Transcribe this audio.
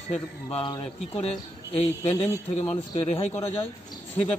মানে কী করে এই প্যান্ডেমিক থেকে মানুষকে রেহাই করা যায় সে ব্যাপারে।